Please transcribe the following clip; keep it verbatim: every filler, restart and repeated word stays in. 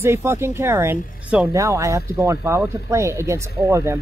A fucking Karen, so now I have to go and file a complaint against all of them.